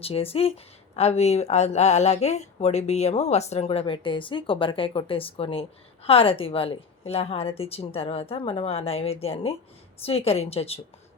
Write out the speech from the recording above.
చేసి అవి అలాగే వడి బియ్యము వస్త్రం కూడా పెట్టేసి కొబ్బరికాయ కొట్టేసుకొని హారతి ఇవ్వాలి. ఇలా హారతి ఇచ్చిన తర్వాత మనం ఆ నైవేద్యాన్ని స్వీకరించవచ్చు.